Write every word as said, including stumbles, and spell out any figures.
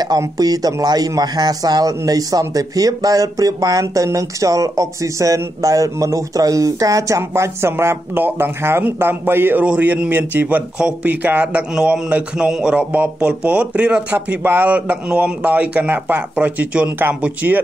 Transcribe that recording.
អំពីតម្លៃមហាសាលនៃសន្តិភាពដែលប្រៀបបានទៅនឹងខ្យល់អុកស៊ីសែនដែលមនុស្សត្រូវការចាំបាច់សម្រាប់ដកដង្ហើមដើម្បីរស់រានមានជីវិត។ ខុសពីការដឹកនាំនៅក្នុងរបបប៉ុលពត រាជរដ្ឋាភិបាលដឹកនាំដោយគណបក្សប្រជាជនកម្ពុជា។